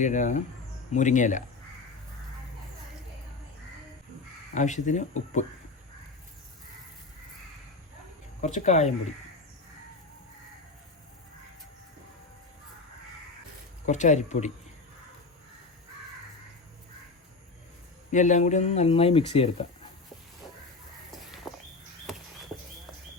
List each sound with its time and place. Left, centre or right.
0.0 s speech: left
4.5 s speech: left
8.4 s speech: left
13.8 s speech: left
18.1 s speech: left
21.1 s a sound: centre